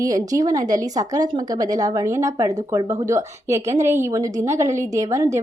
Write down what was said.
ಜೀವನದಲ್ಲಿ ಸಕಾರಾತ್ಮಕ ಬದಲಾವಣೆಯನ್ನು ಪಡೆದುಕೊಳ್ಳಬಹುದು. ಏಕೆಂದರೆ ಈ ಒಂದು ದಿನಗಳಲ್ಲಿ ದೇವಾನುದೇವ.